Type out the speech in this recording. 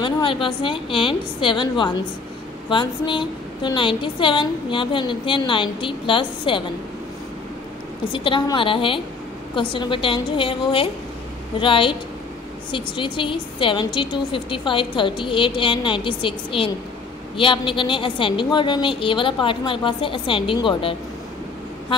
हमारे पास है and 7 ones, ones में तो 97, यहाँ पे हम लिखते हैं 90 प्लस 7। इसी तरह हमारा है क्वेश्चन नंबर 10 जो है वो है write 63, 72, 55, 38 and 96 in। ये आपने करने हैं असेंडिंग ऑर्डर में। ए वाला पार्ट हमारे पास है असेंडिंग ऑर्डर।